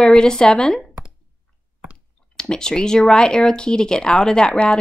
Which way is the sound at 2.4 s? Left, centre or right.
Centre.